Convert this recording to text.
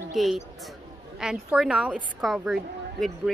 Gate. And for now, it's covered with brick.